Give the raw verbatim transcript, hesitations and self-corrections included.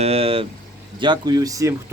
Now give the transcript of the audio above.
Дякую всім, хто.